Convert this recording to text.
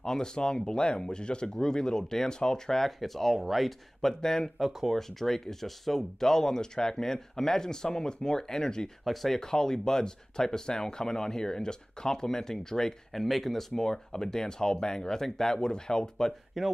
On the song Blem, which is just a groovy little dancehall track, it's all right. But then, of course, Drake is just so dull on this track, man. Imagine someone with more energy, like say a Collie Buddz type of sound coming on here and just complimenting Drake and making this more of a dancehall banger. I think that would have helped, but you know